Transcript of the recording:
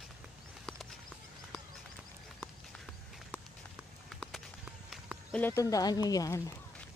Palatandaan nyo yan.